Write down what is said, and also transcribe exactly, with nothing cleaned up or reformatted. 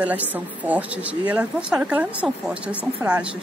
Elas são fortes. E elas mostraram que elas não são fortes, elas são frágeis.